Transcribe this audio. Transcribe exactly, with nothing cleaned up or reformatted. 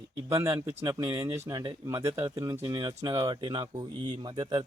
ఇబ్బంది అనిపించినప్పుడు నేను ఏం చేసిన అంటే, ఈ మధ్యతరగతి నుంచి నేను వచ్చిన కాబట్టి నాకు ఈ మధ్యతరగతి.